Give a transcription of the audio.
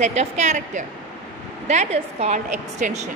Set of character. That is called extension.